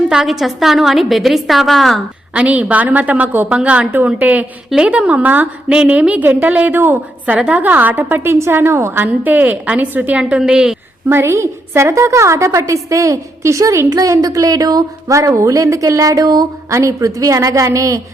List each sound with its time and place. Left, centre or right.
0.1 s a woman's voice: centre
2.3 s a woman's voice: right
5.6 s a woman's voice: centre; by 9.0 s right
9.0 s a woman's voice: right
10.2 s a woman's voice: centre
11.1 s a woman's voice: right